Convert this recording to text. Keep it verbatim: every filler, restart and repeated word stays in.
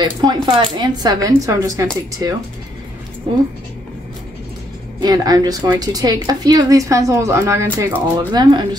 I have point five and seven, so I'm just gonna take two. Ooh. And I'm just going to take a few of these pencils. I'm not gonna take all of them. I'm just